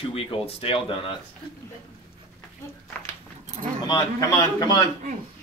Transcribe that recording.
2-week-old stale donuts. Come on, come on, come on.